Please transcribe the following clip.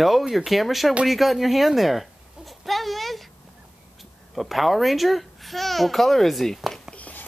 No, you're camera shy? What do you got in your hand there? A Power Ranger? What color is he?